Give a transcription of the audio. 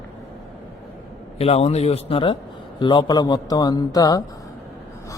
ఇలా ఉంది చూస్తున్నారా, లోపల మొత్తం అంతా.